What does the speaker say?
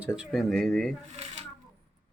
చచ్చిపోయింది ఇది.